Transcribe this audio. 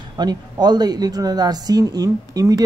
अनि all the electron are seen in immediate।